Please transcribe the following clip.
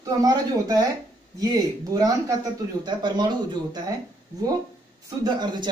तो हमारा जो होता है ये बोरान का तत्व जो होता है, परमाणु जो होता है, वो शुद्ध